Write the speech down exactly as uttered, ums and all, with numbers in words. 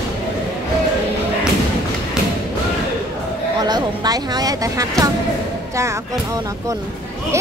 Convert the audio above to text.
ឥឡូវរំដៃហើយហើយទៅហាត់ចុះចាអរគុណអូនអរគុណ។